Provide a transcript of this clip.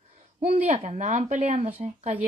Un día que andaban peleándose, cayeron.